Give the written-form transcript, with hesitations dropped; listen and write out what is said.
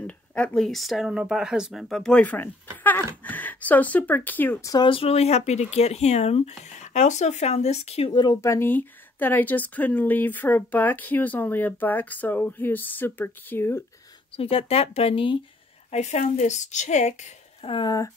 At least, I don't know about husband, but boyfriend. So super cute. So I was really happy to get him. I also found this cute little bunny that I just couldn't leave for a buck. He was only a buck, so he was super cute. So we got that bunny. I found this chick.